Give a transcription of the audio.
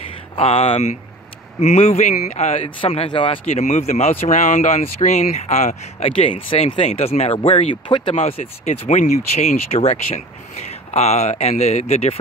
Moving, sometimes they'll ask you to move the mouse around on the screen. Again, same thing. It doesn't matter where you put the mouse, it's when you change direction. And the different